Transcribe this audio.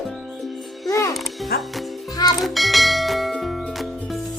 แม่ ครับ ทำ